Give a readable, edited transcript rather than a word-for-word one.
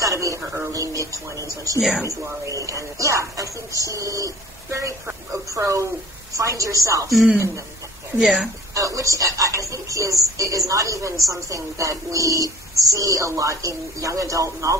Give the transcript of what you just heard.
Got to be in her early mid-20s when she marries Laurie. And yeah, I think he very pro find yourself and then get there. Yeah. Which I think is not even something that we see a lot in young adult novels.